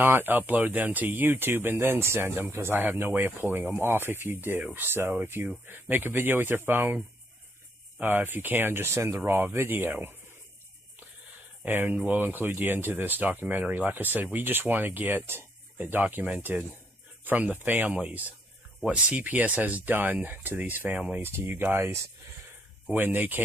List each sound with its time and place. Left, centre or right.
0.0 s speech: right
8.0 s speech: right
11.6 s speech: right
22.8 s speech: right